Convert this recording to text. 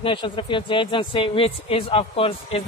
Nations Refugee Agency, which is of course is